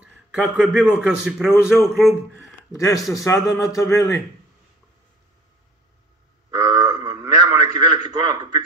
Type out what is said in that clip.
Kako je bilo kad si preuzeo klub, gde ste sada na tabeli? Nemamo neki veliki pomak po